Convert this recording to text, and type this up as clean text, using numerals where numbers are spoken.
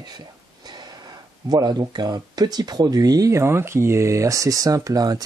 Voilà donc un petit produit, hein, qui est assez simple à